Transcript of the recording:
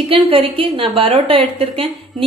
Chicken கறிக்கு நான் பரோட்டா எடுத்திருக்கேன்.